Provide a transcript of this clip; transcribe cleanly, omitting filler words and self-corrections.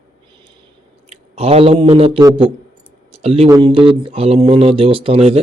ಆಲಮ್ಮನ ತೋಪು, ಅಲ್ಲಿ ಒಂದು ಆಲಮ್ಮನ ದೇವಸ್ಥಾನ ಇದೆ.